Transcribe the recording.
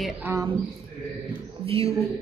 View.